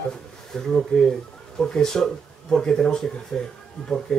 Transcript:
¿Qué es lo que...? Porque tenemos que crecer y porque